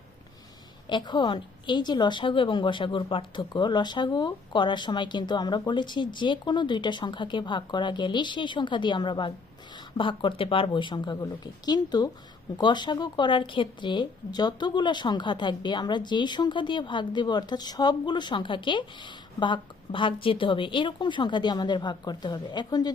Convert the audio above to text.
এখন এই যে লসাগু এবং গসাগুর পার্থক্য, লসাগু করার সময় কিন্তু আমরা বলেছি যে কোনো দুইটা সংখ্যাকে ভাগ করা গেলেই সেই সংখ্যা দিয়ে আমরা ভাগ করতে পারবো ওই সংখ্যাগুলোকে। কিন্তু গসাগু করার ক্ষেত্রে যতগুলো সংখ্যা থাকবে আমরা যেই সংখ্যা দিয়ে ভাগ দেব, অর্থাৎ সবগুলো সংখ্যাকে ভাগ যেতে হবে, এরকম সংখ্যা দিয়ে আমাদের ভাগ করতে হবে। এখন যদি